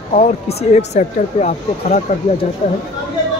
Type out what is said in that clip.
और किसी एक सेक्टर पे आपको खड़ा कर दिया जाता है।